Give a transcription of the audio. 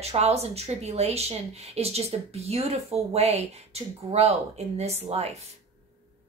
Trials and tribulation is just a beautiful way to grow in this life.